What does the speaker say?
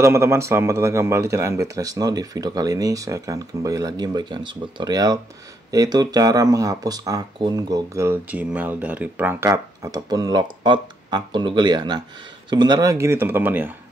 Teman-teman, selamat datang kembali di channel NB Tresno. Di video kali ini saya akan kembali lagi membagikan sebuah tutorial, yaitu cara menghapus akun Google Gmail dari perangkat ataupun logout akun Google ya. Nah, sebenarnya gini teman-teman ya.